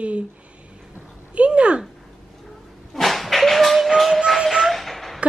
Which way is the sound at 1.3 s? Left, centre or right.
Right.